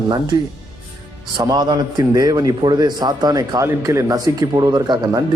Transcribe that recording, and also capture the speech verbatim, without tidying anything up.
நன்றி. சமாதானத்தின் தேவன் இப்பொழுதே சாத்தானை காலின் கீழே நசுக்கி போடுவதற்காக நன்றி.